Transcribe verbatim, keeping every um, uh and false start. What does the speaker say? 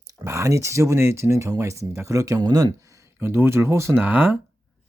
많이 지저분해지는 경우가 있습니다. 그럴 경우는 노즐 호스나.